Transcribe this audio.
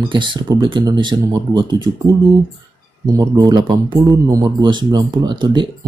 Kemenkes Republik Indonesia nomor 270, nomor 280, nomor 290, atau D.